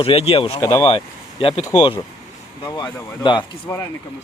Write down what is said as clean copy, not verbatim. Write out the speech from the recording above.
Я девушка, давай. Я підходжу. Давай, давай, Да. давай. Такі з варениками.